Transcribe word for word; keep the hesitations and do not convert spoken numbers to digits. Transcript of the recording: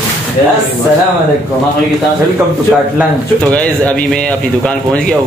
अस्सलाम वालेकुम, welcome to Katlang. तो गाइस अभी मैं अपनी दुकान पहुंच गया हूँ।